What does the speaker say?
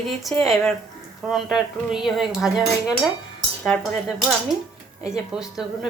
দিচ্ছি। এবার ফোড়নটা একটু ইয়ে হয়ে ভাজা হয়ে গেলে তারপরে দেবো আমি এই যে পোস্তগুলো।